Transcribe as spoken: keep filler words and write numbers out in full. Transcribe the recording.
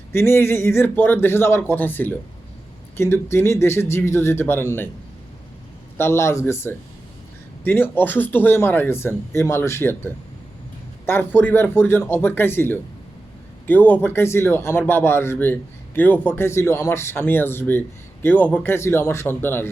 তিনি এই যে ঈদের পরে দেশে যাওয়ার কথা ছিল, কিন্তু তিনি দেশে জীবিত যেতে পারেন নাই, তার লাশ গেছে। তিনি অসুস্থ হয়ে মারা গেছেন এই মালয়েশিয়াতে। তার পরিবার পরিজন অপেক্ষায় ছিল, কেউ অপেক্ষায় ছিল আমার বাবা আসবে, কেউ অপেক্ষায় ছিল আমার স্বামী আসবে, কেউ অপেক্ষায় ছিল আমার সন্তান আসবে।